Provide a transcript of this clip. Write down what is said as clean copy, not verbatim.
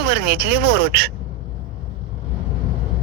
Поверніть ліворуч.